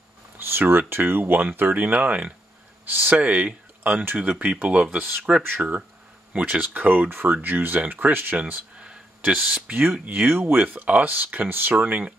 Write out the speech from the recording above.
Surah 2, 139. Say unto the people of the Scripture, which is code for Jews and Christians, dispute you with us concerning